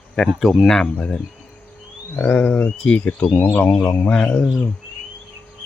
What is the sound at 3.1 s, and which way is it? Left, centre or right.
Speech, centre.